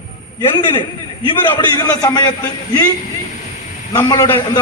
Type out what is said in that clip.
എന്തിന് ഇവരവിടെ ഇരുന്ന സമയത്ത് ഈ നമ്മളുടെ എന്താ?